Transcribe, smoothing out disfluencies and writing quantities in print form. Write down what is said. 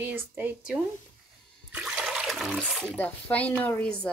Please stay tuned and see the final result.